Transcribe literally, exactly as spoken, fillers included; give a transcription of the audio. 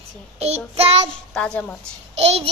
এইটা তাজা মাছ। এই।